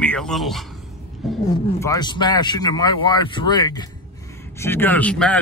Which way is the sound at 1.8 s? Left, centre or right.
Centre.